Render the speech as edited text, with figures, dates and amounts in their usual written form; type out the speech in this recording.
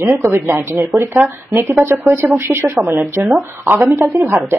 COVID-19 এর পরীক্ষা নেতিবাচক হয়েছে এবং শীর্ষ সম্মেলনের জন্য আগামীকাল তিনি ভারতে।